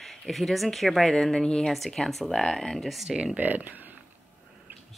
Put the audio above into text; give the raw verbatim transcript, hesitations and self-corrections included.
If he doesn't cure by then, then he has to cancel that and just stay in bed.